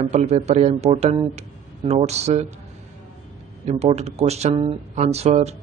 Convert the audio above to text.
Sample paper या important notes, important question answer.